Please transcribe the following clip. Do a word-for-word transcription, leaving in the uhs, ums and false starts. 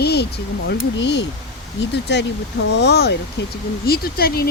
지금 얼굴이 이 두짜리부터 이렇게 지금 이 두짜리는.